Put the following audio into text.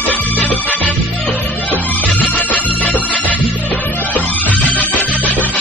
(no speech)